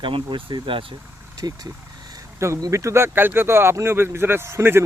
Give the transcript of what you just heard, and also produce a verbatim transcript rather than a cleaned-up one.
কেমন পরিস্থিতিতে আছে। ঠিক ঠিক। তো বিট্টুদা, কালকে তো আপনিও বেশ বিষয়টা শুনেছেন।